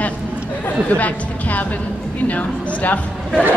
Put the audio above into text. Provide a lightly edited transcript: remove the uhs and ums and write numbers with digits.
Go back to the cabin, you know, stuff.